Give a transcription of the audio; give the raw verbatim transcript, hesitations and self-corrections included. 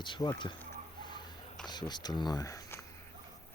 Працювати. Все остальное.